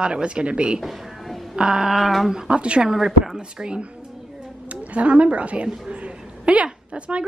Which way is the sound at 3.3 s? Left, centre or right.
Right.